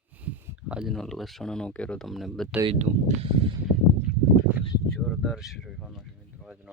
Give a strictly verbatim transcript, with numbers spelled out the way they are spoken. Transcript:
આજનો લસણનો કેરો તમને બતાવી દઉં. જોરદાર રહેવાનો છે મિત્રો આજનો.